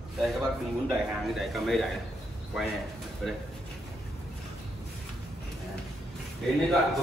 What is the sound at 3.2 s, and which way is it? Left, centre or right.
Speech, centre.